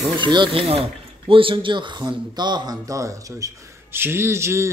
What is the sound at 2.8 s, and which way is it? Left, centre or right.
Speech, right.